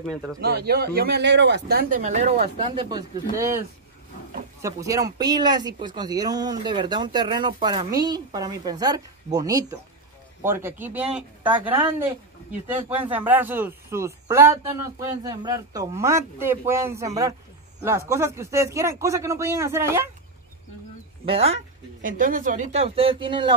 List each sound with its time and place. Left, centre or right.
0.0 s speech: centre
0.4 s speech: right; by 20.1 s centre
21.3 s speech: right